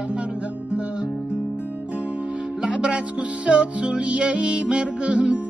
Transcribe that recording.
Dacă la braț cu soțul ei mergând.